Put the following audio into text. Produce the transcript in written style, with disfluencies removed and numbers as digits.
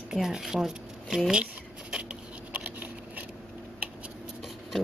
Yeah, for this.